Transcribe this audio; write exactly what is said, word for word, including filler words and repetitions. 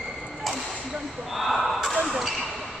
No, don't don't don't.